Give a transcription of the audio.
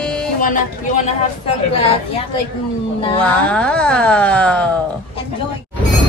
You wanna have sunglasses like now? Wow. Enjoy.